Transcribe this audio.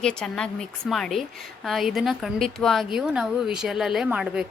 ಹೀಗೆ ಚೆನ್ನಾಗಿ ಮಿಕ್ಸ್ ಮಾಡಿ ಇದನ್ನು ಖಂಡಿತವಾಗಿಯೂ ನಾವು ವಿಷಲಲ್ಲೇ ಮಾಡಬೇಕು.